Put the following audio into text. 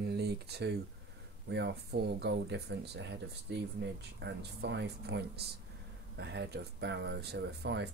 In League 2, we are 4 goal difference ahead of Stevenage and 5 points ahead of Barrow, so we're 5